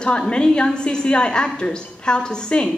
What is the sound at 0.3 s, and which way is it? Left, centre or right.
Music, left.